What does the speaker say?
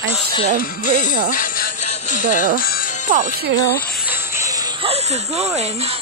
I should bring the pouch, you know, how to go and.